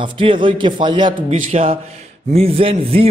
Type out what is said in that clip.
Αυτή εδώ η κεφαλιά του Μπίσια 0-2.